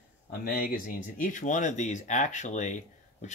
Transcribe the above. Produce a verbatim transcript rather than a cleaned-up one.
uh, magazines. And each one of these actually, which